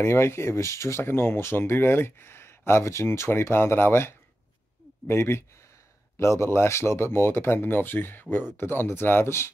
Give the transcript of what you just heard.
Anyway, it was just like a normal Sunday really, averaging £20 an hour, maybe. A little bit less, a little bit more, depending obviously on the drivers.